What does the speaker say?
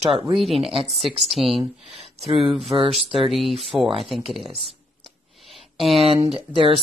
Start reading at 16 through verse 34, I think it is. And there's